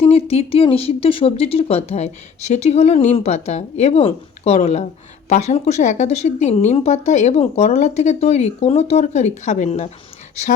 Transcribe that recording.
দিনের তৃতীয় নিষিদ্ধ সবজিটির কথায়, সেটি হলো নিম পাতা এবং করলা। পাষাণকুশা একাদশীর দিন নিম পাতা এবং করলা থেকে তৈরি কোনো তরকারি খাবেন না।